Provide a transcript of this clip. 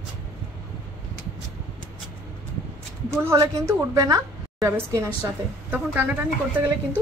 ভুল হলে কিন্তু উঠবে না, যাবে স্কিনের সাথে, তখন টানাটানি করতে গেলে কিন্তু।